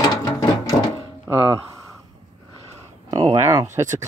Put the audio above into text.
Oh wow, that's a